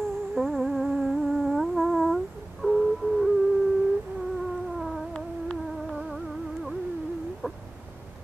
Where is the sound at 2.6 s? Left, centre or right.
Centre.